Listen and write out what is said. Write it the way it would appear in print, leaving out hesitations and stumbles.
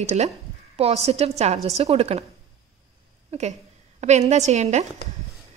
Positive charges കൊടുക്കണം. Okay, അപ്പോൾ എന്താ ചെയ്യേണ്ടത്?